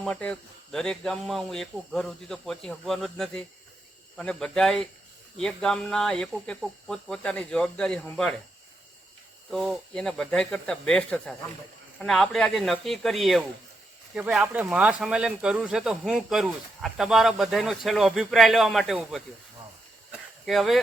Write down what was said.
માટે દરેક ગામમાં હું એકું ઘર સુધી તો પહોંચી શકવાનો જ નથી અને બધાય એક ગામના એકુક એકુક પોતપોતાની જવાબદારી સંભાળે તો એને બધાય કરતાં બેસ્ટ થશે. અને આપણે આજે નક્કી કરીએ એવું કે ભાઈ, આપણે મહાસંમેલન કરવું છે તો હું કરવું છે? આ તમારા બધાનો છેલ્લો અભિપ્રાય લેવા માટે હું પત્યો કે હવે.